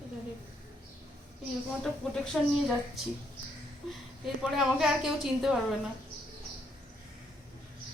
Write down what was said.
এরকম একটা প্রোটেকশন নিয়ে যাচ্ছি, এরপরে আমাকে আর কেউ চিনতে পারবে না।